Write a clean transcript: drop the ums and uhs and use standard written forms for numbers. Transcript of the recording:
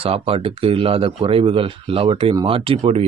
சாப்பாட்டுக்கு இல்லாத குறைவுகள் எல்லாவற்றையும் மாற்றி போடுவீர்.